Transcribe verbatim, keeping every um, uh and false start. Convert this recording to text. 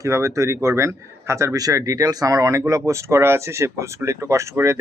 কিভাবে তৈরি করবেন, খাঁচার বিষয়ে ডিটেলস আমার অনেকগুলো পোস্ট করা আছে, সেই পোস্টগুলো একটু কষ্ট করে।